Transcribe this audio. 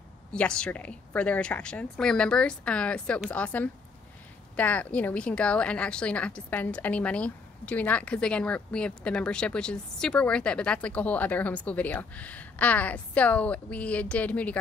yesterday for their attractions. We are members, so it was awesome that, you know, we can go and actually not have to spend any money doing that, because again, we have the membership, which is super worth it, but that's like a whole other homeschool video. So we did Moody